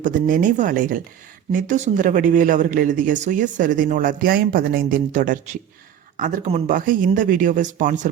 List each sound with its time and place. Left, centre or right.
0.0 s speech: right